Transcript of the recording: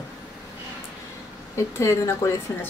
Este es de una colección de